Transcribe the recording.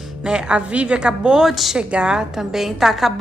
Né? A Vivi acabou de chegar também, tá acabando.